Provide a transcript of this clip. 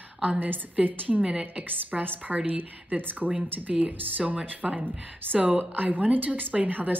On this 15-minute express party that's going to be so much fun. So I wanted to explain how this